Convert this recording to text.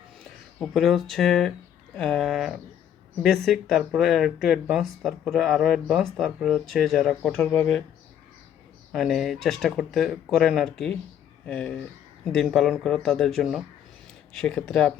উপরে হচ্ছে বেসিক, তারপরে একটু অ্যাডভান্স, তারপরে আরও অ্যাডভান্স, তারপরে হচ্ছে যারা কঠোরভাবে মানে চেষ্টা করেন আর কি দিন পালন করা তাদের জন্য। সেক্ষেত্রে।